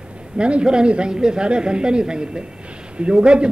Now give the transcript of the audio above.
ज्ञानेश्वरांनी सांगितले, साऱ्या संतांनी सांगितले. योगाची.